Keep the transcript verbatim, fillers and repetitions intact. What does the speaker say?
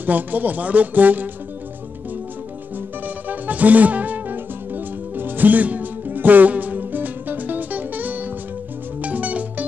Kan kókò máa róko. Philip Philip kò.